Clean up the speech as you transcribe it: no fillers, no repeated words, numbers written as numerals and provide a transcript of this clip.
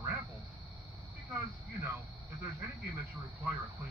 Apples. Because, you know, if there's any game that should require a clean